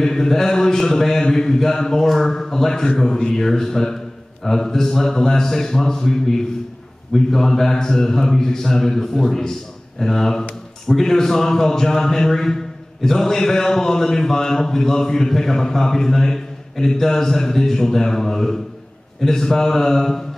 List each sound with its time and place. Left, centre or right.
0.0 s speech: centre